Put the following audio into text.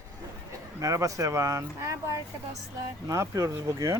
Merhaba Sevan. Merhaba arkadaşlar. Ne yapıyoruz bugün?